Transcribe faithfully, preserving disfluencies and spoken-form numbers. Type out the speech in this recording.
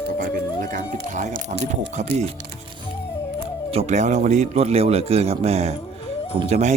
ต่อไปเป็นรายการปิดท้ายครับสามสิบหกครับพี่ จบแล้วนะวันนี้รวดเร็วเหลือเกินครับแม่ ผมจะไม่ให้